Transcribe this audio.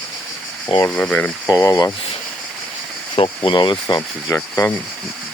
Orada benim kova var. Çok bunalırsam sıcaktan.